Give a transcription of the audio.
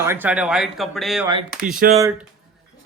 White साड्या, white कपडे, white T shirt.